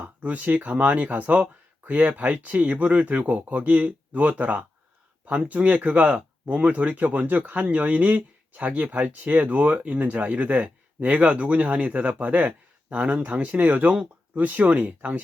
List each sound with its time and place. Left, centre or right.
0.0 s speech: right